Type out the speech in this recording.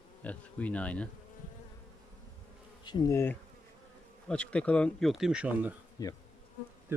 Evet, bu yine aynı. Şimdi açıkta kalan yok değil mi şu anda? Yok.